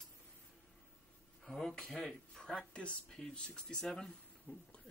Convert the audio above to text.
Okay, practice page 67.